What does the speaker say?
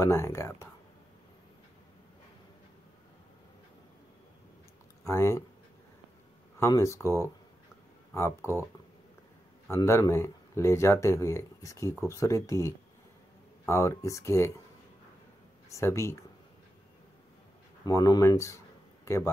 बनाया गया था। आए हम इसको आपको अंदर में ले जाते हुए इसकी खूबसूरती और इसके सभी मॉन्यूमेंट्स के।